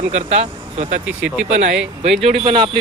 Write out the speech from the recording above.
करता, स्वतःची शेती पण आहे, बैलजोडी पण आपली.